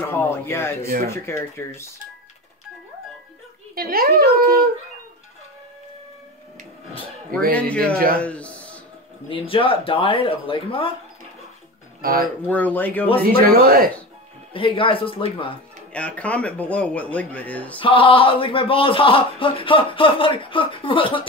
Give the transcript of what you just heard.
Hall, yeah, switch your characters. Hello! We're ninjas. Ninja died of Ligma? We're Lego ninjas. Hey guys, what's Ligma? Comment below what Ligma is. Ha ha ha, lick my balls! Ha ha ha ha ha!